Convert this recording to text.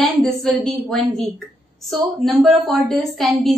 Then this will be 1 week. So number of orders can be